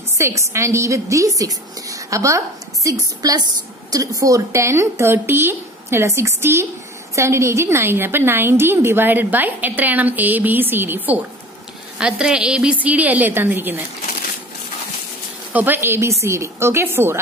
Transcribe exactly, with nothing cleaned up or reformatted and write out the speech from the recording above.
Six and E with D six. അപ്പൊ six plus four ten thirty അല്ല sixty seventeen eighteen nineteen. അപ്പൊ nineteen divided by എത്രയാണ്? A B C D four. അത്ര A B C D അല്ലേ തന്നിരിക്കുന്നത്? അപ്പൊ A B C D okay four.